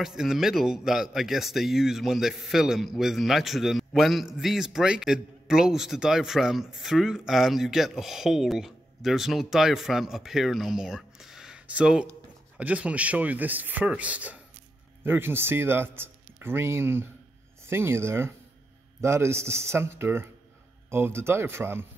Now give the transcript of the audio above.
In the middle that I guess they use when they fill them with nitrogen. When these break, it blows the diaphragm through and you get a hole. There's no diaphragm up here no more. So I just want to show you this first. There you can see that green thingy there. That is the center of the diaphragm.